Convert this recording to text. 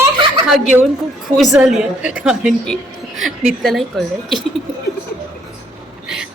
हा घेऊन खूप खुश झाली आहे, कारण की नित्यालाही कळलं की.